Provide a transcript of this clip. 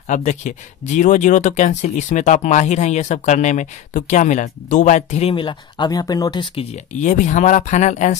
अब देखिए 0 0 तो कैंसिल, इसमें तो आप माहिर हैं ये सब करने में, तो क्या मिला 2/3 मिला। अब यहाँ पे नोटिस कीजिए ये भी हमारा फाइनल।